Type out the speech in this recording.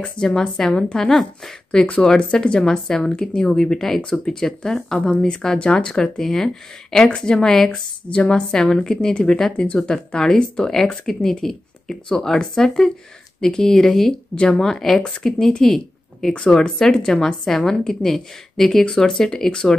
X जमा 7 था ना, तो 168 जमा 7 कितनी होगी बेटा? 175। अब हम इसका जांच करते हैं। X जमा x जमा 7 कितनी थी बेटा? 343। तो x कितनी थी? 168, देखिए ये रही, जमा x कितनी थी? 168 जमा 7 कितने? देखिए 168 168।